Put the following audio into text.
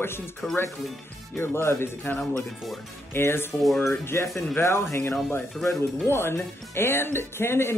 Questions correctly. Your love is the kind I'm looking for. As for Jeff and Val, hanging on by a thread with 1, and Ken and